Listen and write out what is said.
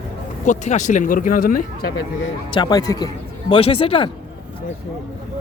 কোত্থেকে আসছিলেন গরু কেনার জন্য? চাপাই থেকে। চাপাই থেকে। বয়স হয়েছে এটার?